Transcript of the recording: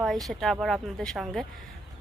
হয় সেটা আবার আপনাদের সঙ্গে।